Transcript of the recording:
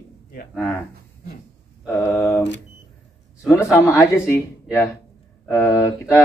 Ya. Nah, sebenarnya sama aja sih ya. Kita.